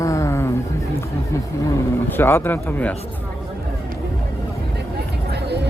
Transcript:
Czy Adrian tam jest?